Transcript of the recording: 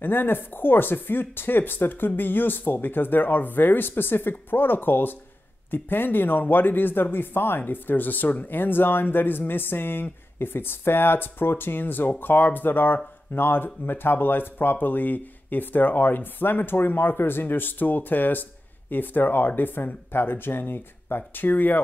And then, of course, a few tips that could be useful because there are very specific protocols depending on what it is that we find. If there's a certain enzyme that is missing, if it's fats, proteins, or carbs that are not metabolized properly, if there are inflammatory markers in their stool test, if there are different pathogenic bacteria.